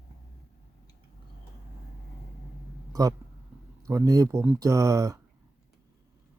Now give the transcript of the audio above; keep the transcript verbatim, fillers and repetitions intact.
ครับ วันนี้ผมจะ